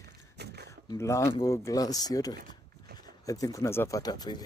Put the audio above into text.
Mlango, glass yote I think unaweza pata hapa hivi.